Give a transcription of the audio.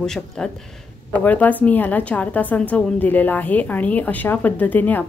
शकतात. जवळपास मी ह्याला 4 तासांचं ऊन दिलेलं आहे आणि अशा पद्धतीने.